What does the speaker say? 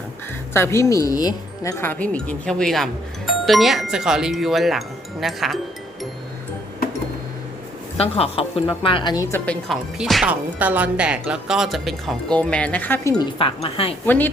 จากพี่หมีนะคะ พี่หมีกินเที่ยวบุรีรัมย์ตัวเนี้ยจะขอรีวิววันหลังนะคะ ต้องขอขอบคุณมาก ๆ อันนี้จะเป็นของพี่ต๋องตะลอนแดก แล้วก็จะเป็นของโกแมนนะคะ พี่หมีฝากมาให้ วันนี้